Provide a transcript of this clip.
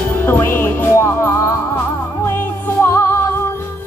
对我回转。